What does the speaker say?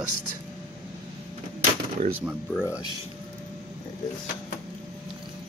Where's my brush? There it is.